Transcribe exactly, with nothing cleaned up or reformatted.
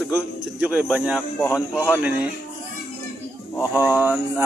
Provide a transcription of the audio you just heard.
Sejuk ya, banyak pohon-pohon ini. Pohon.